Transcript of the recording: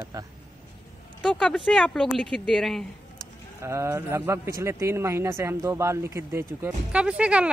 तो कब से आप लोग लिखित दे रहे हैं? लगभग पिछले 3 महीने से हम 2 बार लिखित दे चुके। कब से कर?